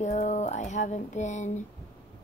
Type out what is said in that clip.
I haven't been.